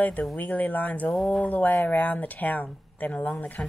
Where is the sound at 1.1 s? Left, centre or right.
Centre.